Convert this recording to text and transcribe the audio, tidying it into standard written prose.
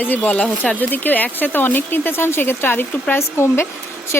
বলা হচ্ছে। আর যদি কেউ একসাথে অনেক নিতে চান সেক্ষেত্রে আরেকটু প্রাইস কমবে।